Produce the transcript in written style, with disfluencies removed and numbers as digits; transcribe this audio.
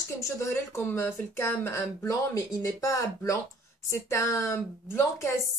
كان باش يظهر لكم في ال cam un blanc, mais il n'est pas blanc, c'est un blanc cassé.